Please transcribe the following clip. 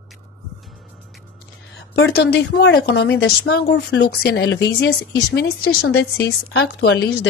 Për të ndihmuar ekonominë dhe shmangur fluksin e lëvizjes, ish-ministri i Shëndetësisë, aktualisht.